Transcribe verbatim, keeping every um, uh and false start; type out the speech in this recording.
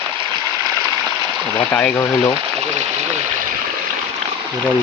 बघा, टाळे घेऊन येलो.